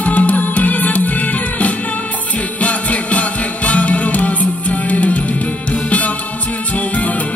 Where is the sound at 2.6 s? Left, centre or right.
Left.